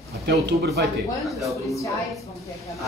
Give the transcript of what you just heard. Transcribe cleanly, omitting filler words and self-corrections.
Até outubro vai ter. Quantos policiais vão ter aquela?